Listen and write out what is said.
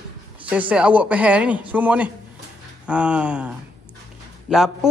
Sese awok pehe ni, semuo ni. Ha. Lapu.